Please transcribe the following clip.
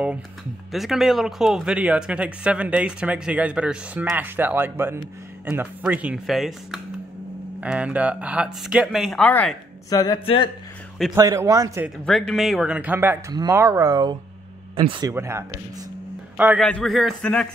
This is going to be a little cool video. It's going to take 7 days to make, so you guys better smash that like button in the freaking face. And hot skip me. All right, so that's it. We played it once. It rigged me. We're going to come back tomorrow and see what happens. All right, guys, we're here. It's the next